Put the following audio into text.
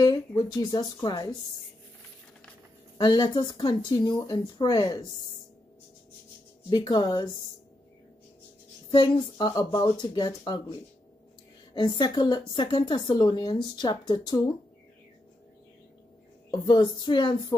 With Jesus Christ, and let us continue in prayers because things are about to get ugly. In 2 Thessalonians chapter 2, verse 3 and 4.